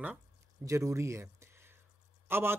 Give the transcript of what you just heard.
ज़रूरी है। अब।